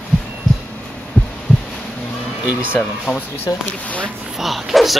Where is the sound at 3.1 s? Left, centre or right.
Left.